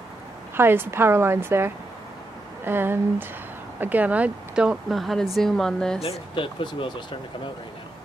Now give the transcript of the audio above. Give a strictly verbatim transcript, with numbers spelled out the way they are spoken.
High as the power lines there. And again, I don't know how to zoom on this. There, the pussy willows are starting to come out right now.